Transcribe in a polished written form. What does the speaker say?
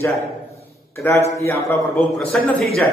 જાય, કદાચ એ આપણા પર બહુ પ્રસન્ન થઈ જાય.